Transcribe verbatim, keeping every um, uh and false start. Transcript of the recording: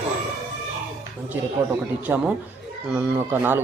మంచి రిపోర్ట్ ఒకటి ఇచ్చాము. ఒక నాలుగు.